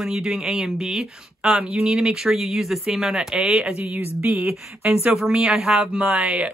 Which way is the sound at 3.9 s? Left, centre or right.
Right.